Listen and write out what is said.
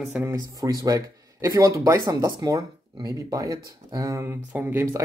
Sending me free swag. If you want to buy some Duskmourn, maybe buy it from Games.